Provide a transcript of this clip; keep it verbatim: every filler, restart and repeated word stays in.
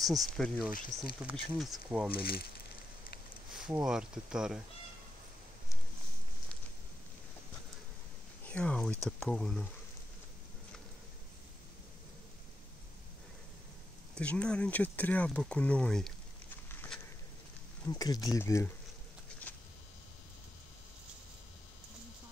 Sunt sperioși, sunt obișnuiți cu oamenii. Foarte tare. Ia uite pe unul. Deci n-are nicio treabă cu noi. Incredibil.